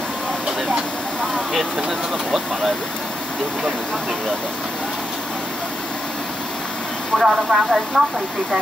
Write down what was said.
ये चलने से तो बहुत मारा है, ये पूरा मैसेज देख रहा था। Would all the ground personnel please?